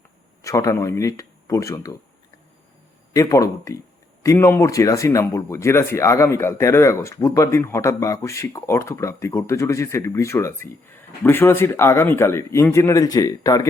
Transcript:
6টা 9 মিনিট পর্যন্ত। এর পরবর্তী 3 নম্বর যে রাশির নাম বলবো, যে রাশি আগামীকাল 13ই আগস্ট বুধবার দিন হঠাৎ বা আকস্মিক অর্থপ্রাপ্তি করতে চলেছে, সেটি বৃষ রাশি। বৃষ রাশির আগামীকালের ইন জেনারেল যে টার্গেট।